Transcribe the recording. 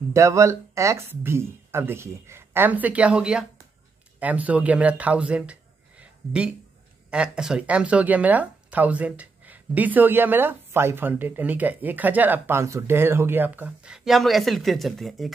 XXV। अब देखिए एम से क्या हो गया, एम से हो गया मेरा 1000, D sorry M से हो गया मेरा 1000, डी से हो गया मेरा 500, यानी क्या 1000 और 500, 1500 हो गया आपका। ये हम लोग ऐसे लिखते चलते हैं,